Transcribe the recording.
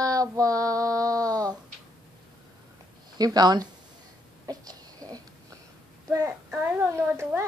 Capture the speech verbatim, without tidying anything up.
Keep going. Okay. But I don't know the rest.